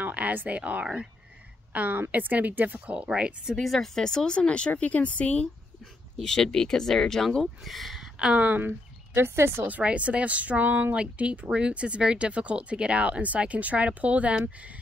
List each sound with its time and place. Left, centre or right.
0.0 s a woman's voice: right
3.5 s speech: centre; by 5.5 s left
6.1 s speech: centre
8.2 s speech: centre
8.5 s speech: right
9.7 s speech: right